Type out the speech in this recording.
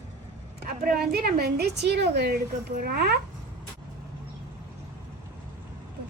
அப்புறம் வந்து நம்ம வந்து சீரகம் எடுக்க போகிறோம்.